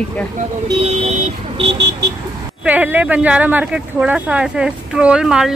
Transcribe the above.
ठीक है। पहले बंजारा मार्केट थोड़ा सा ऐसे स्ट्रोल मार।